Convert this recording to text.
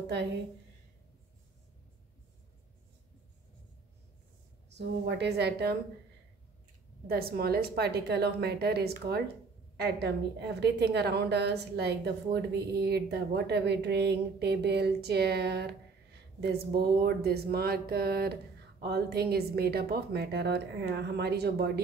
होता है। So what is atom? The smallest particle of matter is called atom. Everything around us, like the food we eat, the water we drink, table, chair, this board, this marker, all thing is made up of matter. और हमारी जो body